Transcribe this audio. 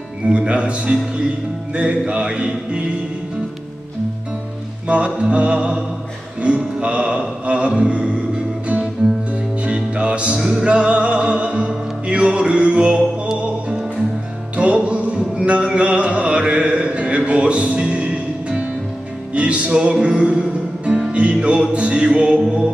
虚しき願いまた浮かぶ。ひたすら夜を飛ぶ流れ星、急ぐ命を。